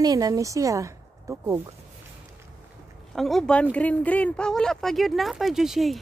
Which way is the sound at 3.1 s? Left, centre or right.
Centre.